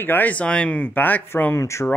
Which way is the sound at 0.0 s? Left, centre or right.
Left.